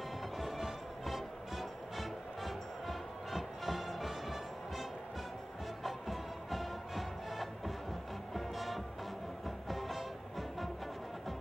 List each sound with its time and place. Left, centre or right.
0.4 s music: centre
5.9 s music: centre